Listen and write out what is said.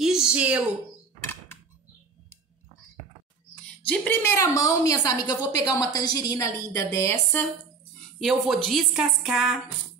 E gelo. De primeira mão, minhas amigas, eu vou pegar uma tangerina linda dessa. Eu vou descascar.